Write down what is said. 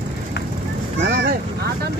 Nana Saheb.